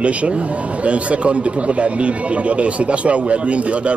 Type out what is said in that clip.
Then second, the people that live in the other state. That's why we are doing the other.